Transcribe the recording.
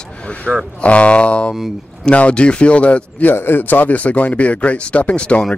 For sure. Now, do you feel that, yeah, it's obviously going to be a great stepping stone?